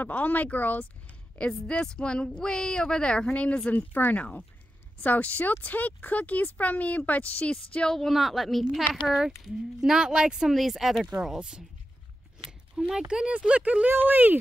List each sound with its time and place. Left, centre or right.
0.0 s speech: left
1.4 s speech: centre
3.7 s speech: left
4.2 s speech: left
7.9 s a woman's voice: centre; by 13.8 s right
13.8 s speech: right